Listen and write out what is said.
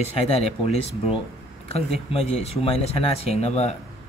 ꯍꯥꯏꯇꯥꯔꯦ, police bro ꯈꯪꯗꯦ, ꯃꯣꯏꯁꯦ ꯁꯨꯃꯥꯏꯅ ꯁꯅꯥ ꯁꯦꯡꯅꯕ꯫